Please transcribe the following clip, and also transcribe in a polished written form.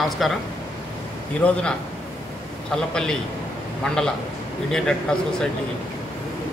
నమస్కారం. ఈ రోజున చల్లపల్లి మండల Indian red cross society.